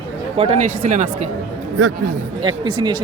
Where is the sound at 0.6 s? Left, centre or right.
Right.